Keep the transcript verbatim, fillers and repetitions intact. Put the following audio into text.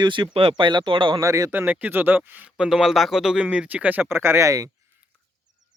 दिवशी प- पहिला तोडा होणार हे तर नक्कीच होतं, पण तुम्हाला दाखवतो की मिरची कशा प्रकारे आहे.